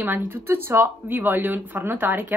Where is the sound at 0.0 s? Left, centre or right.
Right.